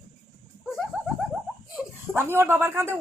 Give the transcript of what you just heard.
আমি ওর বাবার কাঁধে।